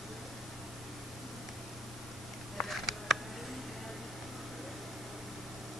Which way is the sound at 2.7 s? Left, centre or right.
Centre.